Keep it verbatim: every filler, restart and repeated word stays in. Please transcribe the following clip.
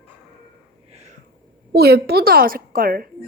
오, 예쁘다, 색깔.